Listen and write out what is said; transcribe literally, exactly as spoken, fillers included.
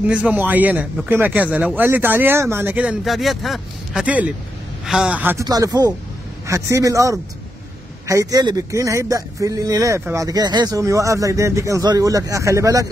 بنسبة معينة بقيمة كذا، لو قلت عليها معنى كده ان البتاع ديت ها هتقلب، هتطلع لفوق، هتسيب الأرض، هيتقلب ال crane، هيبدا في الانقلاب. فبعد كده يحس يقوم يوقف لك ده، يديك انذار يقول لك آه خلي بالك.